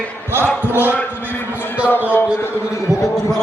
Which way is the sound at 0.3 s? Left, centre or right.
Right.